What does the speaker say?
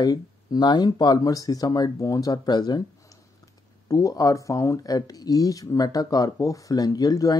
9 palmar sesamoid bones are present. 2 are found at each metacarpophalangeal joint.